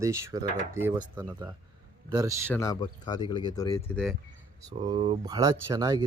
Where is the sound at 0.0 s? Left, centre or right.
Centre.